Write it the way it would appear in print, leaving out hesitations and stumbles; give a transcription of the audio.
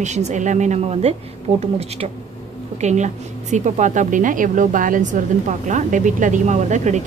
Machines எல்லாமே நம்ம வந்து போட்டு முடிச்சிட்டோம். ஓகேங்களா? ஸோ இப்போ பார்த்தோம் அப்படின்னா எவ்வளோ பேலன்ஸ் வருதுன்னு பார்க்கலாம். டெபிட்டில் அதிகமாக வருதா, கிரெடிட்?